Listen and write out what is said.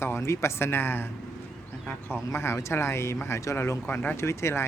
สอนวิปัสสนา นะคะของมหาวิทยาลัย มหาจุฬาลงกรณราชวิทยาลัย